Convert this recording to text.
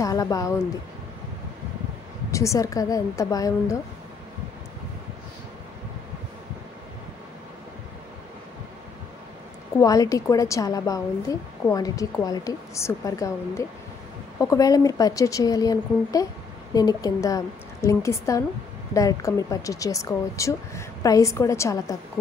చాలా బాగుంది. చూసారు కదా ఎంత బాగుందో. క్వాలిటీ కూడా చాలా బాగుంది. క్వాంటిటీ క్వాలిటీ సూపర్గా ఉంది. ఒకవేళ మీరు పర్చేజ్ చేయాలి అనుకుంటే నేను కింద లింక్ ఇస్తాను, డైరెక్ట్గా మీరు పర్చేజ్ చేసుకోవచ్చు. ప్రైస్ కూడా చాలా తక్కువ.